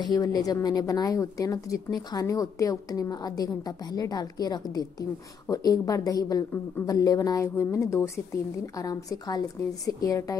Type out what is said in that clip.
दही भल्ले जब मैंने बनाए होते हैं ना, तो जितने खाने होते हैं उतने मैं आधे घंटा पहले डाल के रख देती हूँ। और एक बार दही भल्ले बनाए हुए मैंने 2 से 3 दिन आराम से खा लेती हूँ। जैसे एयर टाइट।